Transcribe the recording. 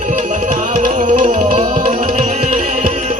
બતાવો મને.